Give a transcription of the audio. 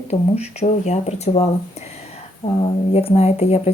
Тому що я працювала. Як знаєте, я